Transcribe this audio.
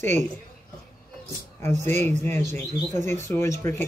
Sei. Às vezes, né, gente? Eu vou fazer isso hoje porque